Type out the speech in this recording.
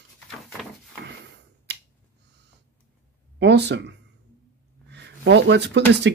Awesome. Well, let's put this together.